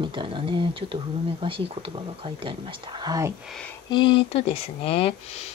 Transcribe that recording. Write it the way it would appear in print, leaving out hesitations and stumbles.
みたいなね、ちょっと古めかしい言葉が書いてありました。はい。ですね。